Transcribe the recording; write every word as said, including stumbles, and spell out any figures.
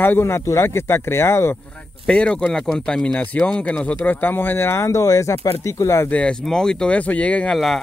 Algo natural que está creado, pero con la contaminación que nosotros estamos generando, esas partículas de smog y todo eso llegan a la,